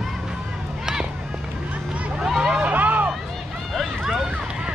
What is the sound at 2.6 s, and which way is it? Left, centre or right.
Hubbub, right.